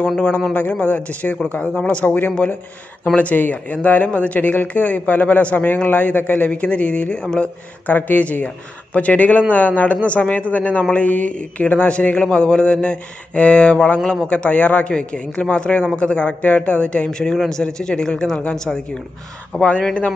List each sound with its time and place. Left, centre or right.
0.5 s speech: centre